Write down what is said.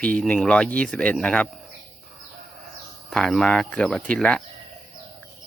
121 นะครับ ผ่านมาเกือบอาทิตย์แล้ว